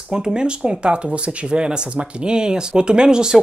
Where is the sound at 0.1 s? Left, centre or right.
Centre.